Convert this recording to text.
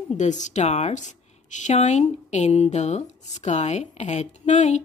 The stars shine in the sky at night.